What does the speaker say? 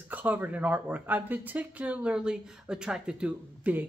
Covered in artwork. I'm particularly attracted to big